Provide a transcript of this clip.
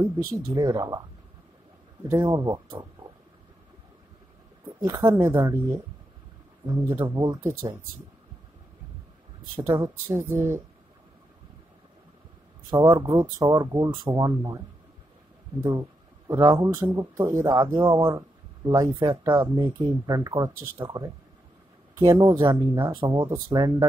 বেশি ঢিলে ঢালা, এটাই আমার বক্তব্য। তো এখানে দাঁড়িয়ে আমি যেটা বলতে চাইছি সেটা হচ্ছে যে সবার গ্রোথ, সবার গোল সমান নয়। কিন্তু রাহুল সেনগুপ্ত এর আগেও আমার লাইফে একটা মেয়েকে ইমপ্ল্যান্ট করার চেষ্টা করে, কেন জানি না, সম্ভবত স্ল্যান্ডার।